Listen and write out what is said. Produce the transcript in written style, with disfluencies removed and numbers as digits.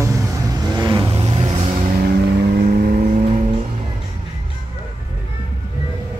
(no speech)